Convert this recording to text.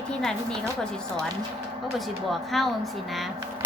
ธีนั้นวิธีนี้เขาก็สิสอน เขาก็สิบอกเฮาจั่งซี้นะ